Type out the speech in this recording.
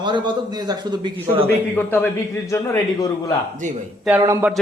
আমারে বাদক নিয়ে যাক, শুধু বিক্রি শুধু বিক্রি করতে হবে, বিক্রির জন্য রেডি গরুগুলা। জি ভাই। 13 নম্বর।